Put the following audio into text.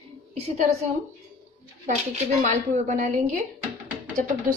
इसी तरह से हम बाकी के भी मालपुए बना लेंगे। जब तक।